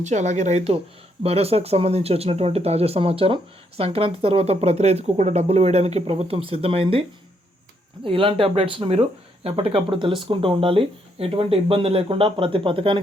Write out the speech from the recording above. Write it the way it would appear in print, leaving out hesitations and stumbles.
అలాగే రైతు భరోసాకు సంబంధించి వచ్చినటువంటి తాజా సమాచారం. సంక్రాంతి తర్వాత ప్రతి రైతుకు కూడా డబ్బులు వేయడానికి ప్రభుత్వం సిద్ధమైంది. ఇలాంటి అప్డేట్స్ను మీరు ఎప్పటికప్పుడు తెలుసుకుంటూ ఉండాలి. ఎటువంటి ఇబ్బంది లేకుండా ప్రతి పథకానికి.